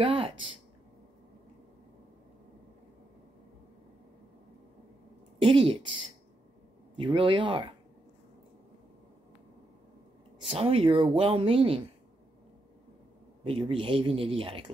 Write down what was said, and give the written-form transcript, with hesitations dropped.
Gods. Idiots. You really are. Some of you are well-meaning, but you're behaving idiotically.